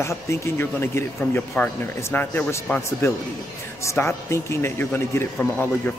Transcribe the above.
Stop thinking you're going to get it from your partner. It's not their responsibility. Stop thinking that you're going to get it from all of your